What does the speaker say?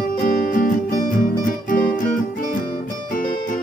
(no speech)